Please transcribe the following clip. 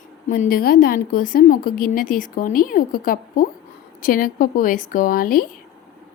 ముందుగా దానికోసం ఒక గిన్నె తీసుకొని ఒక కప్పు శనగపప్పు వేసుకోవాలి.